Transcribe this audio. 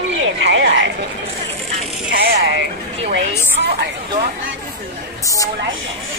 叶采耳，采耳即为掏耳朵。古来有。